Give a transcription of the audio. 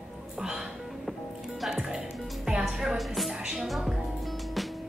Oh, that's good. I asked for it with pistachio milk.